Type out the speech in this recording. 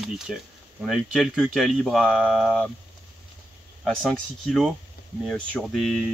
On a eu quelques calibres à 5-6 kg, mais sur des